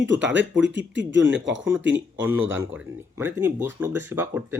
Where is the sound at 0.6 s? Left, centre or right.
Right.